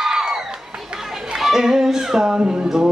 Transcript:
Es tanto.